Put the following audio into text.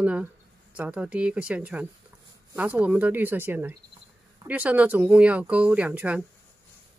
呢，找到第一个线圈，拿出我们的绿色线来，绿色呢总共要勾2圈。